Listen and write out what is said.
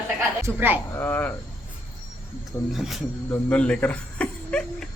चुप राह. दोन दोन दोन दोन लेकर.